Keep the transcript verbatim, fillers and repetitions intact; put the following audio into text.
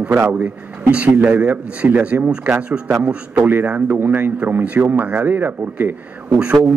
Fraude, y si le, si le hacemos caso estamos tolerando una intromisión majadera, porque usó un